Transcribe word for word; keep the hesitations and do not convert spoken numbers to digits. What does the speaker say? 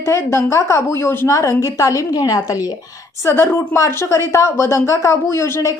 येथे दंगा काबू योजना रंगीत तालीम घेण्यात आली आहे. सदर रूट मार्चकरिता व दंगा काबू योजने.